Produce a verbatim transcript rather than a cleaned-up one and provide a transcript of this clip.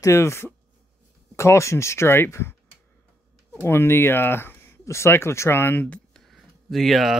Caution stripe on the, uh, the cyclotron, the uh,